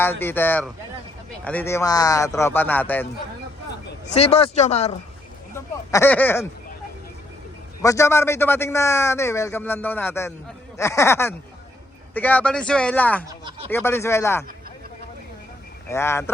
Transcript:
Peter. Andito yung mga tropa natin. Si Boss Jomar. Ayun. Boss Jomar, may dumating na ano eh, welcome lang daw natin. Ayan. Tiga Valenzuela. Tiga Valenzuela. Ayan.